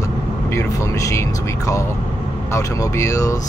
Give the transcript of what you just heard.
Beautiful machines we call automobiles.